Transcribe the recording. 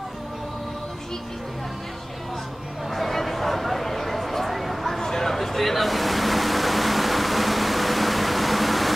Jeszcze jedna.